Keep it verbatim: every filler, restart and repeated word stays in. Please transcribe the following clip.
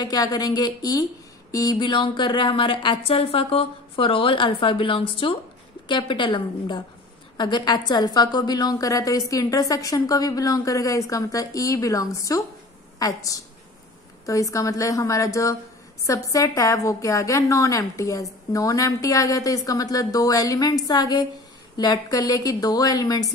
क्या करेंगे? ई ई बिलोंग कर रहा है हमारे एच अल्फा को for all alpha belongs to capital lambda. अगर एच अल्फा को बिलोंग कर रहा है तो इसकी इंटरसेक्शन को भी बिलोंग करेगा, इसका मतलब E belongs to H. तो इसका मतलब हमारा जो सबसेट है वो क्या आ गया? नॉन एम्प्टी है। नॉन एम्प्टी आ गया तो इसका मतलब दो एलिमेंट्स आ गए। लेट कर ले कि दो एलिमेंट्स।